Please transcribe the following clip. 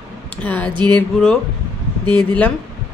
জিরের গুঁড়ো দিয়ে দিলাম।